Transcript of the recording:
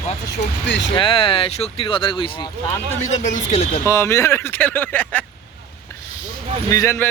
আচ্ছা, শক্তি। হ্যাঁ, শক্তির কথা কইছি। আমি তো মিজান ভাই রুজ খেলে। ও, মিজান ভাই খেলবে, মিজান ভাই।